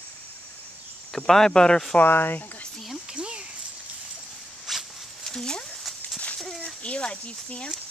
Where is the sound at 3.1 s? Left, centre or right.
Centre.